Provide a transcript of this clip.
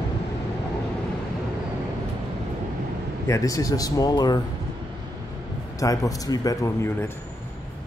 Yeah, this is a smaller type of 3-bedroom unit.